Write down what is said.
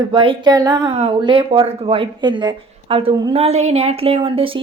பைக்கெல்லாம் உள்ளே போகிறதுக்கு வாய்ப்பே இல்லை. அது முன்னாலேயே நேரத்துலேயே வந்து.